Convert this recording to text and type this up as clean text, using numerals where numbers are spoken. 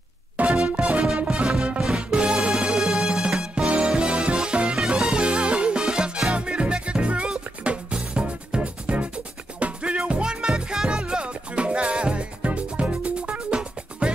Just tell me the naked truth. Do you want my kind of love tonight?